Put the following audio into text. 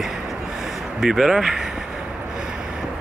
Bibera.